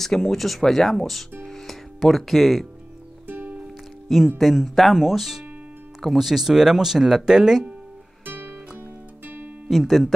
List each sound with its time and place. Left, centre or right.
0.0 s speech: centre
1.5 s music: centre
3.3 s music: right
4.4 s speech: centre
8.3 s music: right
9.7 s speech: centre